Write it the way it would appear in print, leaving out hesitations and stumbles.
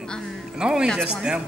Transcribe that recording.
Not only just them,